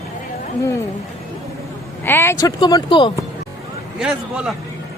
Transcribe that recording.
ए छुटकू मुटकू. Yes, बोला.